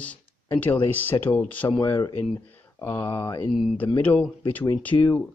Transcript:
until they settled somewhere in the middle between two.